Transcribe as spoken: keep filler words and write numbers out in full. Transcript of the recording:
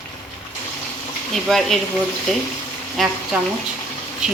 এবার এর মধ্যে এক চামচ।